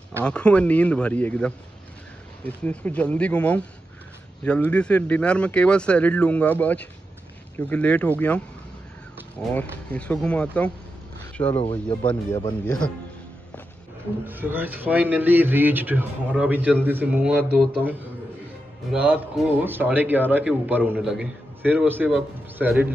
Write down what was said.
आंखों में नींद भरी एकदम, इसलिए इसको जल्दी घुमाऊँ, जल्दी से डिनर में केवल सैलेड लूँगा अब आज, क्योंकि लेट हो गया हूँ। और इसको घुमाता हूँ। चलो भैया बन गया, बन गया। So guys finally reached, और अभी जल्दी से मुँह हाथ धोता हूँ। रात को 11:30 के ऊपर होने लगे, फिर वो सिर्फ अब सैलेड।